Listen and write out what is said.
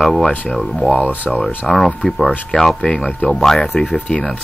Level, I see a wall of sellers. I don't know if people are scalping, like they'll buy at 315 and